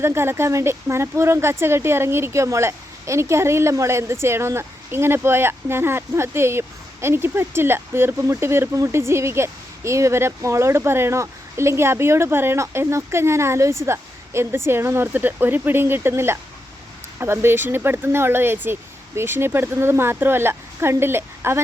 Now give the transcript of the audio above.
കലക്കാൻ വേണ്ടി മനഃപൂർവ്വം കച്ച കെട്ടി ഇറങ്ങിയിരിക്കുമോ മോളെ. എനിക്കറിയില്ല മോളെ എന്ത് ചെയ്യണമെന്ന്. ഇങ്ങനെ പോയാൽ ഞാൻ ആത്മഹത്യ ചെയ്യും. എനിക്ക് പറ്റില്ല വീർപ്പ് മുട്ടി വീർപ്പ് മുട്ടി ജീവിക്കാൻ. ഈ വിവരം മോളോട് പറയണോ ഇല്ലെങ്കിൽ അബിയോട് പറയണോ എന്നൊക്കെ ഞാൻ ആലോചിച്ചതാ. എന്ത് ചെയ്യണമെന്നോർത്തിട്ട് ഒരു പിടിയും കിട്ടുന്നില്ല. അവൻ ഭീഷണിപ്പെടുത്തുന്നേ ഉള്ളൂ ചേച്ചി. ഭീഷണിപ്പെടുത്തുന്നത് മാത്രമല്ല, കണ്ടില്ലേ അവൻ.